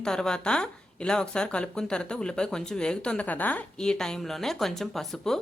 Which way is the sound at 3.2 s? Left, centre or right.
Left.